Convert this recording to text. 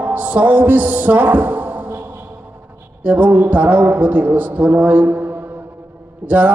সাউ বিস-সাবর, এবং তারাও ক্ষতিগ্রস্ত নয় যারা।